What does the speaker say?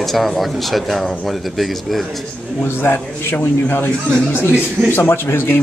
Time I can shut down one of the biggest bigs. Was that showing you how so much of his game?